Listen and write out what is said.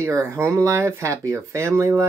Happier home life, happier family life.